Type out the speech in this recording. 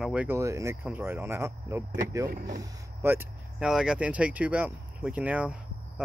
I wiggle it and it comes right on out. No big deal. But now that I got the intake tube out, we can now